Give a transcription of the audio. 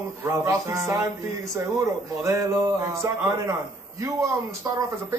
Ralphie Santi, seguro. Modelo, Exacto. On and on. You started off as a